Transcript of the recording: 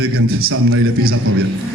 Dyrygent sam najlepiej zapowie.